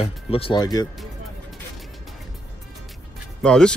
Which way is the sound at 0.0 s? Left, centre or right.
Left.